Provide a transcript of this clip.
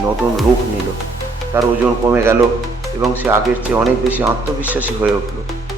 নতুন রূপ নিল। তার ওজন কমে গেল এবং সে আগের চেয়ে অনেক বেশি আত্মবিশ্বাসী হয়ে উঠল।